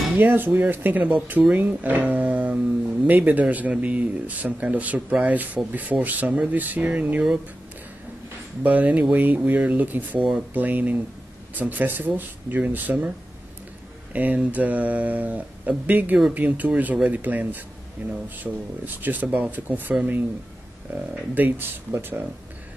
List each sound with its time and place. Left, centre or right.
0.2 s speech: right
8.6 s speech: right
14.1 s speech: right